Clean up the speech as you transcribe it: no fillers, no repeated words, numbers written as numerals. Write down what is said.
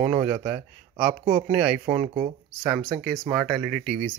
On हो जाता है। आपको अपने आईफोन को सैमसंग के smart LED TV से।